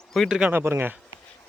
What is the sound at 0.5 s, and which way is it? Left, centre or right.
Speech, right.